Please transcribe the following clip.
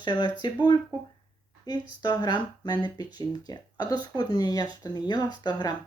Лишила цибульку і 100 грам в мене печінки. А до схуднення я ще не їла 100 грам.